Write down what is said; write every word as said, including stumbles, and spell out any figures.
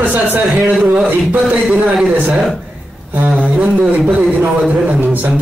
Prasad sir ಹೇಳಿದ್ರು, ಇಪ್ಪತ್ತೈದು ದಿನ ಆಗಿದೆ ಸರ್, ಇನ್ನೊಂದು ಇಪ್ಪತ್ತೈದು ದಿನ ಹೋದ್ರೆ ನಾನು.